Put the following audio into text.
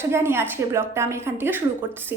জানিয়ে আজকের ব্লগটা আমি এখান থেকে শুরু করতেছি।